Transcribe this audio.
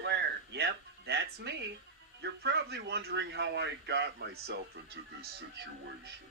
Where? Yep, that's me. You're probably wondering how I got myself into this situation.